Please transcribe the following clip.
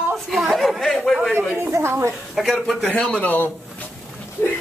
Hey, wait, wait, wait. He needs a helmet. I got to put the helmet on.